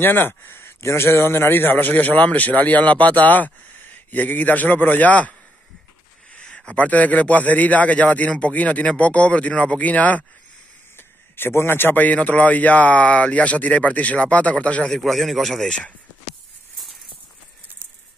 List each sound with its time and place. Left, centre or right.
0.0 s a man's voice: left
6.3 s a man's voice: centre
11.0 s a man's voice: left
14.9 s speech: centre